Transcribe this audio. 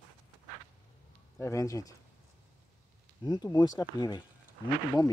Tá vendo, gente? Muito bom esse capim, velho. Muito bom mesmo.